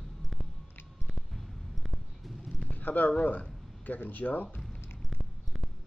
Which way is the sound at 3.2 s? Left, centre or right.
Left.